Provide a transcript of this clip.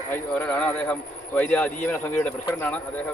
ഒരാളാണ്. അദ്ദേഹം വൈദ്യ അതിജീവന സമിതിയുടെ പ്രസിഡന്റാണ്. അദ്ദേഹം.